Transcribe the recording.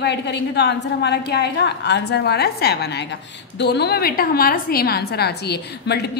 Divide करेंगे तो answer हमारा क्या आएगा, आंसर हमारा 7 आएगा। दोनों में बेटा हमारा सेम आंसर आना चाहिए। मल्टीप्लाई।